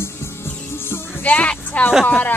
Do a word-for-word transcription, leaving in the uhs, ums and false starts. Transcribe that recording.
That's how hot.